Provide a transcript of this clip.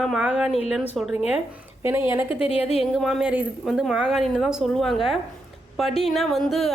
மாகாணி இல்லைன்னு சொல்கிறீங்க. ஏன்னா எனக்கு தெரியாது, எங்கள் மாமியார் இது வந்து மாகாணின்னு தான் சொல்லுவாங்க. படினா வந்து.